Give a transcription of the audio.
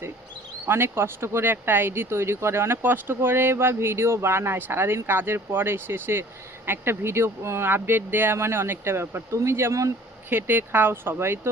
অনেক কষ্ট করে একটা আইডি তৈরি করে, অনেক কষ্ট করে বা ভিডিও বানায়, সারাদিন কাজের পরে শেষে একটা ভিডিও আপডেট দেওয়া মানে অনেকটা ব্যাপার। তুমি যেমন খেটে খাও, সবাই তো।